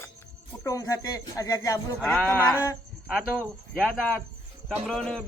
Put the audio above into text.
કુટુંબ સાથે આજે આજે આબરૂ પડે તમારે. આ તો જ્યાં તા તમરો ને.